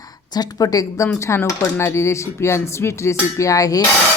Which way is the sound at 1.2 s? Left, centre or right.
Left.